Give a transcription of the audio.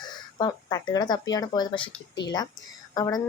അപ്പം തട്ടുകട തപ്പിയാണ് പോയത്, പക്ഷെ കിട്ടിയില്ല. അവിടെ.